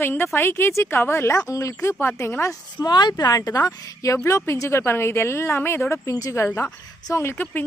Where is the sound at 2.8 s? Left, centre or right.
Left.